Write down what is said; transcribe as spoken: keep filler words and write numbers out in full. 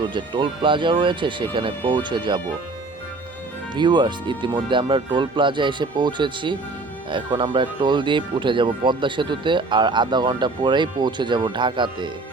যে toll plaza রয়েছে সেখানে পৌঁছে যাব। ভিউয়ার্স, ইতিমধ্যে আমরা টোল প্লাজা এসে পৌঁছেছি। এখন আমরা টোল দিয়ে উঠে যাব পদ্মা সেতুতে, আর আধা ঘন্টা পরেই পৌঁছে যাব ঢাকাতে।